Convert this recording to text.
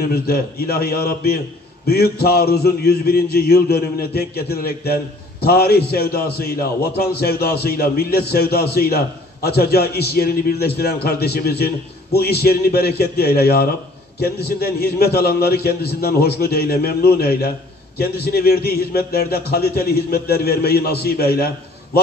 Günümüzde İlahi Ya Rabbi, Büyük Taarruz'un 101. yıl dönümüne denk getirerekten tarih sevdasıyla, vatan sevdasıyla, millet sevdasıyla açacağı iş yerini birleştiren kardeşimizin bu iş yerini bereketli eyle Ya Rab. Kendisinden hizmet alanları kendisinden hoşnut eyle, memnun eyle. Kendisine verdiği hizmetlerde kaliteli hizmetler vermeyi nasip eyle.